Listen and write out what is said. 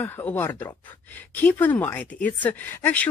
wardrobe. Keep in mind, it's actually